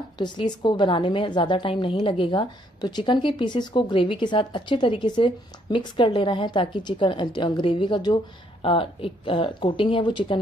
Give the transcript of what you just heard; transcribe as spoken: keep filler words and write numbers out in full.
तो इसलिए इसको बनाने में ज़्यादा टाइम नहीं लगेगा। तो चिकन के पीसेस को ग्रेवी के साथ अच्छे तरीके से मिक्स कर लेना है ताकि चिकन ग्रेवी का जो एक कोटिंग है वो चिकन।